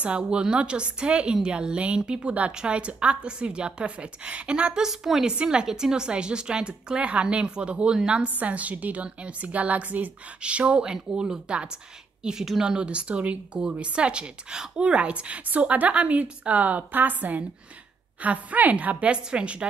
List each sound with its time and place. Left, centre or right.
0.0 s a woman's voice: right
4.8 s a woman's voice: centre
8.4 s a woman's voice: right